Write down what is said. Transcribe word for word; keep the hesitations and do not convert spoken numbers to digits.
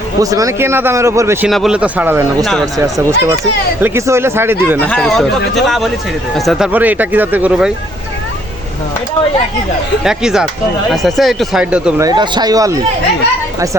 বুঝতে মানে কেনা দামের উপর বেশি না বললে তো ছাড়া যায় না, বুঝতে পারছি। আচ্ছা, বুঝতে পারছি, তাহলে কিছু হইলে ছাড়িয়ে দিবেন। আচ্ছা, বুঝতে পারছি। কিছু লাভ হলে ছেড়ে দেবো। আচ্ছা, তারপরে এটা কি জাতের গরু ভাই? এটা ওই একই জাত। একই জাত। আচ্ছা আচ্ছা, একটু সাইড দাও তোমরা। এটা সাইওয়াল। আচ্ছা।